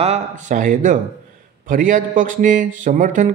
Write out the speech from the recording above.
શાહેદ. ફરિયાદ પક્ષને સમર્થન.